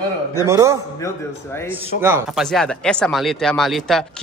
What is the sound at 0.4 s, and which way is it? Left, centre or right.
Speech, centre.